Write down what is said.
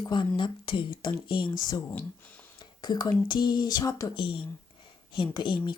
ความนับถือตนเองสูง คือคนที่ชอบตัวเอง เห็นตัวเองมี